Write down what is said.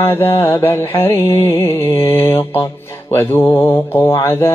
عذاب الحريق. وذوقوا عذاب.